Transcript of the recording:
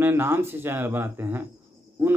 नाम से चैनल बनाते हैं उन।